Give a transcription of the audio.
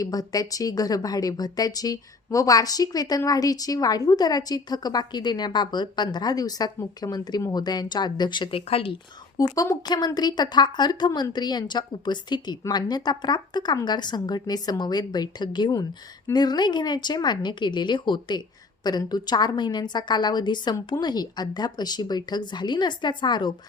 भत्त्याची, घरभाडे भत्त्याची व वार्षिक वेतनवाढीची वाढीव दराची थकबाकी देण्याबाबत 15 दिवसात मुख्यमंत्री महोदयांच्या अध्यक्षतेखाली उपमुख्यमंत्री तथा अर्थमंत्री यांच्या उपस्थितीत मान्यताप्राप्त कामगार संघटनेसमवेत बैठक घेऊन निर्णय घेण्याचे मान्य केलेले होते. परंतु 4 महिन्यांचा कालावधी संपूनही अद्याप अशी बैठक झाली नसल्याचा आरोप.